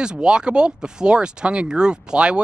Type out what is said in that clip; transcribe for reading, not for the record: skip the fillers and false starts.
Is walkable. The floor is tongue and groove plywood.